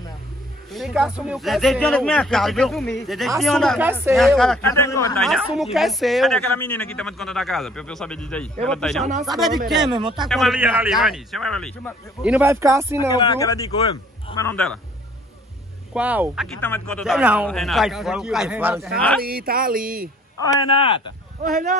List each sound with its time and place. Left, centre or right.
0.7 s speech: centre
5.2 s speech: centre
9.8 s speech: centre
10.2 s speech: centre
13.1 s speech: centre
15.9 s speech: centre
16.6 s speech: centre
19.2 s speech: right
20.4 s speech: centre
21.5 s speech: right